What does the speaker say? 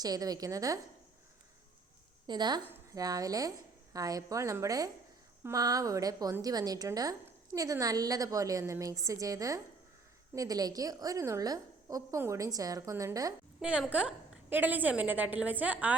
ചെയ്ത് വെക്കുന്നത്. ഇതാ രാവിലെ ആയപ്പോൾ നമ്മുടെ മാവ് ഇവിടെ പൊന്തി വന്നിട്ടുണ്ട്. ഇനി ഇത് നല്ലതുപോലെ ഒന്ന് മിക്സ് ചെയ്ത് ഇനി ഇതിലേക്ക് ഒരു നുള്ള് ഉപ്പും കൂടി ചേർക്കുന്നുണ്ട്. ഇനി നമുക്ക് ഇഡലി ചെമ്പിന്റെ തട്ടിൽ വെച്ച്.